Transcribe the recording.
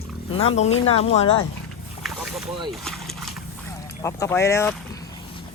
น้ำตรงนี้หน้ามั่วได้ ปั๊บเข้าไปแล้วครับ